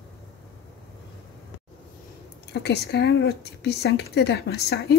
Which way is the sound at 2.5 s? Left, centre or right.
Left.